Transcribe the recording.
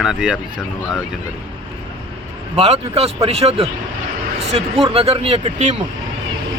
આ પિક્ચરનું આયોજન કર્યું. ભારત વિકાસ પરિષદ સિદ્ધપુર નગરની એક ટીમ.